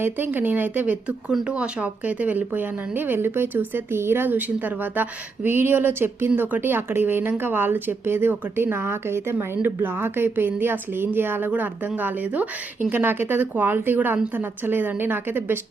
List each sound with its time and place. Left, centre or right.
0.3 s speech: right
1.5 s a woman's voice: right
9.6 s a woman's voice: right